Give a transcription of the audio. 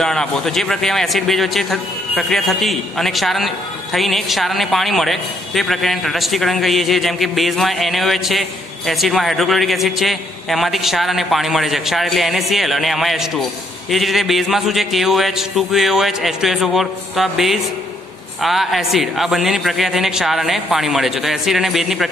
ઉદાહરણ આપો. તો જે પ્રક્રિયામાં એસિડ બેઝ વચ્ચે પ્રક્રિયા થતી અને ક્ષાર થઈને ક્ષાર અને પાણી મળે તો એ પ્રક્રિયાને તટસ્થીકરણ કહીએ છીએ. જેમ કે બેઝમાં NaOH છે, એસિડમાં હાઇડ્રોક્લોરિક એસિડ છે, એમાંથી ક્ષાર અને પાણી મળે છે. ક્ષાર એટલે NaCl અને એમાં H2O. એ જ રીતે બેઝમાં શું છે? KOH, 2KOH, H2SO4. તો આ બેઝ, આ એસિડ, આ બંનેની પ્રક્રિયા થઈને ક્ષાર અને પાણી મળે છે. તો એસિડ અને બેઝની.